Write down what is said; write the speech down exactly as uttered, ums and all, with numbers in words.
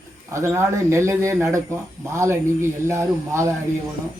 அதனால் நல்லதே நடக்கும். மாலை நீங்கள் எல்லாரும் மாலை அணிய வேணும்.